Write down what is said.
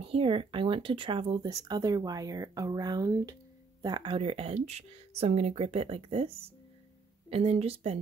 Here, I want to travel this other wire around that outer edge, so I'm going to grip it like this and then just bend.